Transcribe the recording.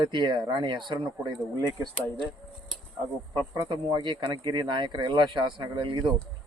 ರಾಣಿ ಹೆಸರನ್ನು ಕೂಡ ಇದು ಉಲ್ಲೇಖಿಸ್ತಾ ಇದೆ. ಹಾಗೂ ಪ್ರಪ್ರಥಮವಾಗಿ ಕನಕಗಿರಿ ನಾಯಕರ ಎಲ್ಲ ಶಾಸನಗಳಲ್ಲಿ ಇದು.